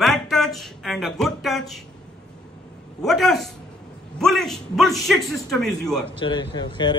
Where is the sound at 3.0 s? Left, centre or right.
Centre.